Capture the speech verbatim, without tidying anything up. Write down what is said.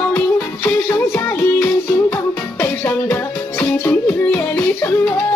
零，只剩下一人心疼，悲伤的心情日夜里沉沦。